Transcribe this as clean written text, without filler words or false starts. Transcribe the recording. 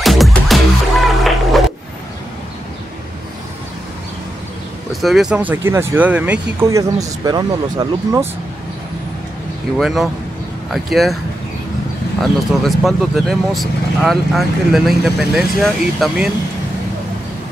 Pues todavía estamos aquí en la Ciudad de México, ya estamos esperando a los alumnos. Y bueno, aquí a nuestro respaldo tenemos al Ángel de la Independencia y también